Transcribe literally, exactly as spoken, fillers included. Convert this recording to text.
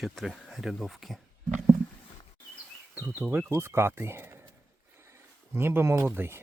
Ще три рядовки. Трутовик лускатий. Ніби молодий.